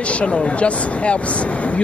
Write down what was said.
Just helps.